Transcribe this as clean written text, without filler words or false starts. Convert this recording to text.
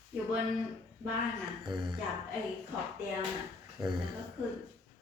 อยู่บนบ้านอ่ะ เออ จับไอ้ขอบเตียงอ่ะ เออ แล้วก็ขึ้น